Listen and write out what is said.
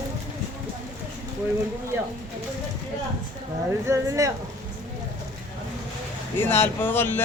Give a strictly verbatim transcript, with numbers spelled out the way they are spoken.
പോയിക്കൊണ്ടിരിക്കുക, വേറെ വിശേഷമില്ല. ഈ നാൽപ്പത് കൊല്ലം.